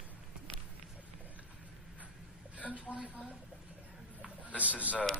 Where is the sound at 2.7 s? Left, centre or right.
Right.